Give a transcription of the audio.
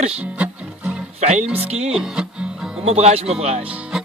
في عين المسكين وما بغاش ما بغاش.